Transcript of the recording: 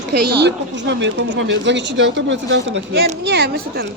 Okej. Pomóż mamie, pomóż mamie. Zanieść ci do auta, bo lecę do auta na chwilę. Nie, nie, myślę ten.